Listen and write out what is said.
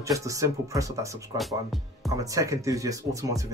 Just a simple press of that subscribe button. I'm a tech enthusiast, automotive